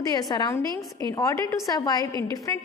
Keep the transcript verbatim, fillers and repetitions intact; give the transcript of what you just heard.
Their surroundings in order to survive in different.